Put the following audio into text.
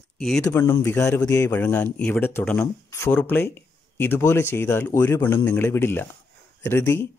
ഏതു പെണ്ണും വികാരവതിയായി വഴങ്ങാൻ എവിടെ തൊടണം? ഫോർപ്ലേ. ഇതുപോലെ ചെയ്താൽ ഒരു പെണ്ണും നിങ്ങളെ വിടില്ല. രതി.